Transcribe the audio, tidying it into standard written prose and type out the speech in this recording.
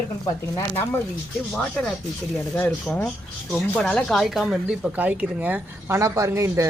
இருக்குன்னு பார்த்தீங்கன்னா நம்ம வீட்டு வாட்டர் ஆப்பிள் செடியாக தான் இருக்கும். ரொம்ப நாளாக காய்க்காமல் இருந்து இப்போ காய்க்குதுங்க. ஆனால் பாருங்கள், இந்த